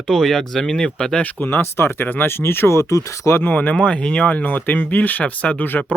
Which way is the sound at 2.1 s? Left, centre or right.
Left.